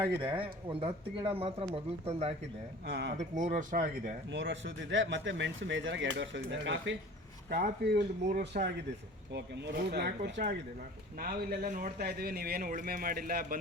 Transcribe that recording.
ಆಗಿದೆ. ಒಂದು 10 ಗಿಡ ಮಾತ್ರ ಮೊದಲು ತಂದು ಹಾಕಿದ್ದೆ. ಅದಕ್ಕೆ 3 ವರ್ಷ ಆಗಿದೆ. 3 ವರ್ಷದಿದೆ. ಮತ್ತೆ ಮೆಣಸು ಮೇಜರ್ ಆಗಿ 2 ವರ್ಷದಿದೆ. ಕಾಫಿ? ಕಾಫಿ ಒಂದು 3 ವರ್ಷ ಆಗಿದೆ ಸರ್. ಓಕೆ, 3 ವರ್ಷ. 4 ವರ್ಷ ಆಗಿದೆ, 4. ನಾವು ಇಲ್ಲೆಲ್ಲ ನೋಡ್ತಾ ಇದೀವಿ, ನೀವೇನು ಉಳುಮೆ ಮಾಡಿಲ್ಲ.